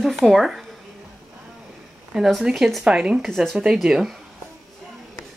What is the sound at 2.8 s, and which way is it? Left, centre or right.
Speech, centre.